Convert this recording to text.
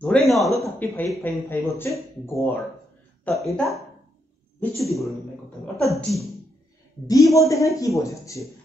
ধরে নেওয়া হলো 35.5 হচ্ছে গড়। তা এটা বিচ্যুতিগুলো নির্ণয় করতে হবে, অর্থাৎ ডি। ডি বলতে এখানে কি বোঝাচ্ছে?